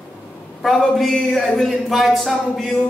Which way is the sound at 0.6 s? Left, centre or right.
Centre.